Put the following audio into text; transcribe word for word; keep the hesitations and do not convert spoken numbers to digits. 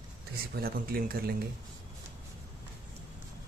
तो इसे पहले अपन क्लीन कर लेंगे।